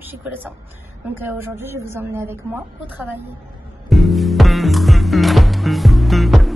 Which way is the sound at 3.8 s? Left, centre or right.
Centre.